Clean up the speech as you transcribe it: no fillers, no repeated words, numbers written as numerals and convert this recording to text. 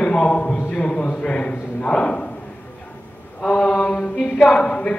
Малко позитивното настроение на семинара. И така,